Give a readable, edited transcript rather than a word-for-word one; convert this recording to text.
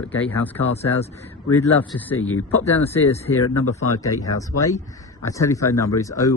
At Gatehouse Car Sales, we'd love to see you. Pop down and see us here at number 5 Gatehouse Way. Our telephone number is